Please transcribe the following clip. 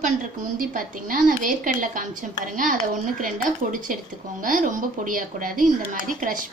பண்ணுறதுக்கு முந்தி பார்த்தீங்கன்னா நான் வேர்க்கடலை காமிச்சேன் பாருங்கள், அதை 1க்கு 2 பொடிச்சு எடுத்துக்கோங்க. ரொம்ப பொடியாகக்கூடாது, இந்த மாதிரி க்ரஷ்.